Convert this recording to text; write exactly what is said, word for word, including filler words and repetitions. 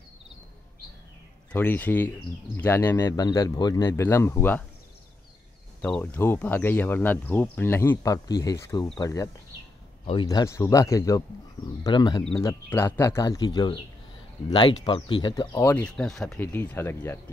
थोड़ी सी जाने में बंदर भोज में विलम्ब हुआ तो धूप आ गई है, वरना धूप नहीं पड़ती है इसके ऊपर जब। और इधर सुबह के जो ब्रह्म मतलब प्रातःकाल की जो लाइट पड़ती है तो और इसमें सफ़ेदी झलक जाती।